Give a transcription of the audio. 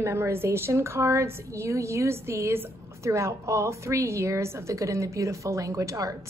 Memorization cards, you use these throughout all 3 years of the Good and the Beautiful Language Arts.